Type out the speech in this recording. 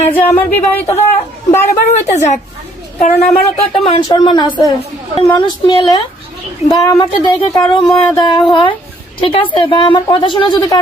যে আমার বিবাহিতটা বারবার হইতে যাক, কারণ আমারও তো একটা মান সম্মান আছে। মানুষ মেলে বা আমাকে দেখে কারো ময়া দেওয়া হয়, ঠিক আছে, বা আমার কথা শুনে যদি।